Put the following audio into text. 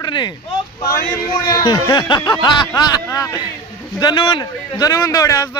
नहीं। जनून, जनून दौड़े आज तो।